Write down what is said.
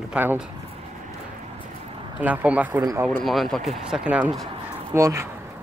An Apple Mac I wouldn't mind, like a second-hand one.